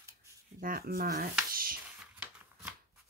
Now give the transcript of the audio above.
that much.